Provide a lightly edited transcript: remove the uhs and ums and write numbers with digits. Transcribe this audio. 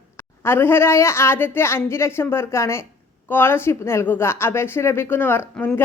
അർഹരായ ആദ്യത്തെ 5 ലക്ഷം പേർക്കാണ് സ്കോളർഷിപ്പ് നൽകുക. അപേക്ഷ ലഭിക്കുന്നവർ മുൻഗണന.